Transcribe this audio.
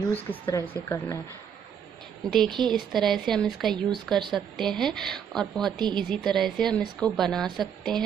Use किस तरह से करना है। देखिए इस तरह से हम इसका यूज़ कर सकते हैं और बहुत ही इजी तरह से हम इसको बना सकते हैं।